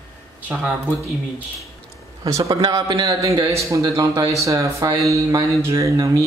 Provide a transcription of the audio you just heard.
Tsaka boot image. Okay, so pag nakopy na natin guys, punta lang tayo sa file manager ng Mi.